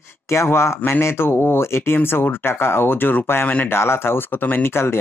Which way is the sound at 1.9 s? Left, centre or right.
Left.